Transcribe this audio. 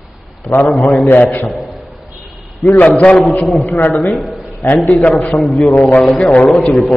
ప్రారంభమైంది యాక్షన్. వీళ్ళు లంచాలు పుచ్చుకుంటున్నాడని anti corruption bureau వాళ్ళకి ఎవరో రిపోర్ట్.